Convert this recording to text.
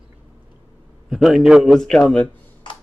I knew it was coming.